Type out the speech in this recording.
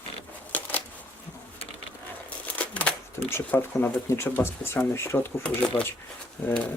W tym przypadku nawet nie trzeba specjalnych środków używać.